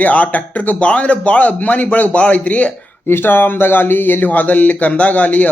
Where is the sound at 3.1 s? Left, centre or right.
Left.